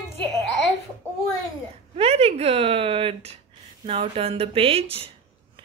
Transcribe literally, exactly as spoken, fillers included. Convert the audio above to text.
F oil. Very good. Now turn the page.